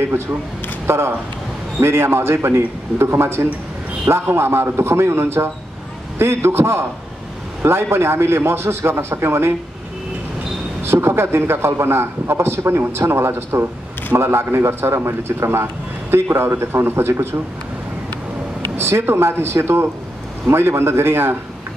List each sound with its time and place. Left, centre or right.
0.8 s a man's voice: right
10.8 s a man's voice: right
18.8 s a man's voice: right